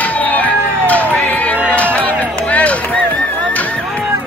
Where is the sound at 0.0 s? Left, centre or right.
Left.